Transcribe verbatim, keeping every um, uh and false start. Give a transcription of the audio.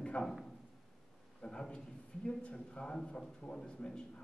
Kann, dann habe ich die vier zentralen Faktoren des Menschen.